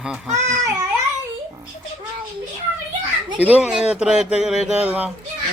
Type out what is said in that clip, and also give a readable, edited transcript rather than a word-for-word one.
ഇതും എത്ര റേറ്റ് വരുന്ന?